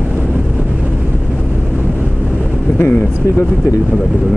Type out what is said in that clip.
スピード出てるようだけどね。